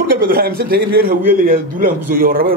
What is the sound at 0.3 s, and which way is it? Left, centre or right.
A man's voice, right.